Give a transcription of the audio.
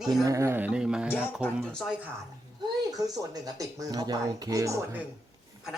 ขึ้นนะเออนี่มา แย่ง คม กันจนสร้อยขาดคือส่วนหนึ่งอะติดมือเขาไป น่าจะโอเค อีกส่วนหนึ่งพนัก